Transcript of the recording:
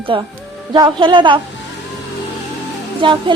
তো যাও ফেলে দাও, যাও ফেলে।